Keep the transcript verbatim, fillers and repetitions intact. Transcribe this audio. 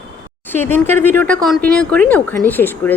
সেদিনকার ভিডিওটা কন্টিনিউ করি না, ওখানেই শেষ করে।